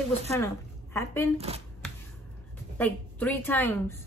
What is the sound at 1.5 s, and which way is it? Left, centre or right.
Speech, centre.